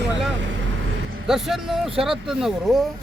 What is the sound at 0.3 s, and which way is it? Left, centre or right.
Vehicle, right.